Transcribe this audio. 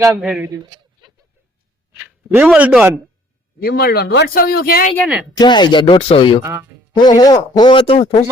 કામ ફેરવી દીધું. Vimal Don. Vimal Don 150 view ક્યાં ગયા ને? ક્યાં આવી ગયા 150 વ્યૂ? હું હતું?